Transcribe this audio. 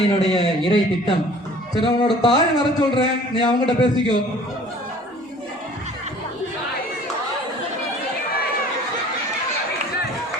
என்னுடைய இறை திட்டம். சரி, உன்னோட தாயை வர சொல்றேன், நீ அவங்ககிட்ட பேசிக்கோ.